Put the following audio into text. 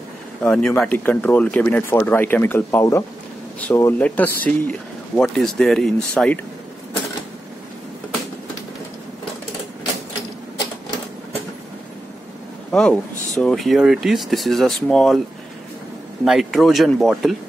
Pneumatic control cabinet for dry chemical powder. So let us see what is there inside. Oh, so here it is. This is a small nitrogen bottle.